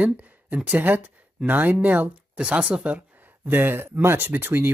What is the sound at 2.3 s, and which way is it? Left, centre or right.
Speech, centre.